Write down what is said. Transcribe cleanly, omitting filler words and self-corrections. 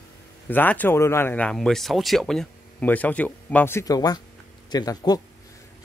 Giá cho đôi loa này là 16 triệu nhé, 16 triệu bao ship cho các bác trên toàn quốc.